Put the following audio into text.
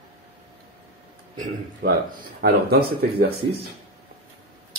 Voilà. Alors, dans cet exercice,